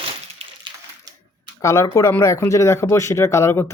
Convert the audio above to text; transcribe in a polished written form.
Colour code আমরা এখন যেটা দেখাবো সেটার কালার কোড।